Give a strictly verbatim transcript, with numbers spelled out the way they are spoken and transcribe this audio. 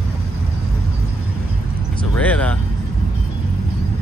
It's a red eye.